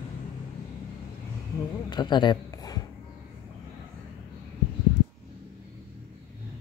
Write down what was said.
Rất là đẹp.